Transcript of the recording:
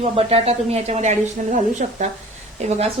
किंवा बटाटा तुम्ही याच्यामध्ये ॲडिशनल घालू शकता. हे बघा.